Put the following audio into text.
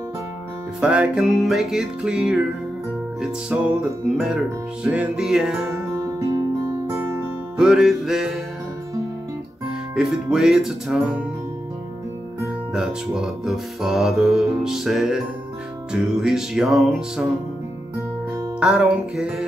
If I can make it clear, it's all that matters in the end. Put it there, if it weighs a ton. That's what the father said to his young son. I don't care.